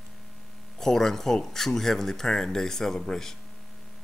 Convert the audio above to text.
Quote unquote, True Heavenly Parent Day celebration.